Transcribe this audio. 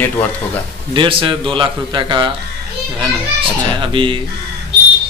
Net worth होगा? 1.5 से 2 लाख रुपया का जो है ना इसमें। अभी।